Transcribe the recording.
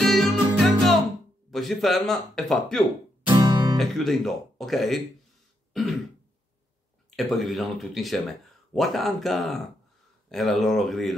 Poi si ferma e fa più e chiude in do, ok? E poi gridano tutti insieme Watanka! Era il loro grido.